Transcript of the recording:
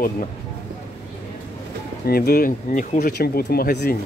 Не хуже, чем будет в магазине.